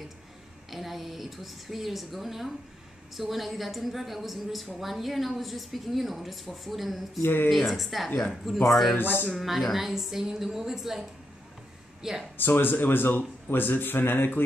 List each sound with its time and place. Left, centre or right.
0.7 s a woman's voice: centre
7.2 s speech: left
7.4 s a woman's voice: centre
8.9 s speech: left
9.3 s a woman's voice: centre
12.4 s speech: left